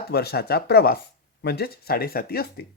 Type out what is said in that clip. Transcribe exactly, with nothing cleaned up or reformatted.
वर्षाचा प्रवास म्हणजेच साडेसाती असते.